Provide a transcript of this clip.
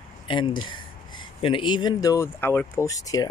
And you know, even though our post here